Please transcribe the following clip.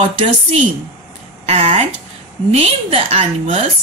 Water scene and name the animals.